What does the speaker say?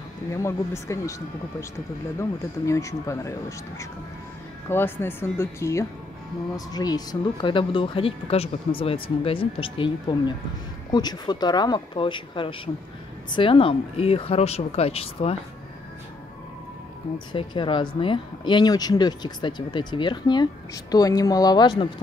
Я могу бесконечно покупать что-то для дома. Вот это мне очень понравилась штучка. Классные сундуки. Но у нас уже есть сундук. Когда буду выходить, покажу, как называется магазин, потому что я не помню. Куча фоторамок по очень хорошим ценам и хорошего качества. Вот всякие разные. И они очень легкие, кстати, вот эти верхние. Что немаловажно, потому